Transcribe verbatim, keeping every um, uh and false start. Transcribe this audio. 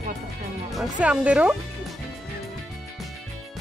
Мангасан ам дээр үү?